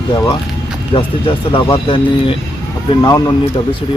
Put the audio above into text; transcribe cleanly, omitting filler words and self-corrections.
द्यावा. जास्तीत जास्त लाभार्थ्यांनी आपली नाव नोंदणी WCD.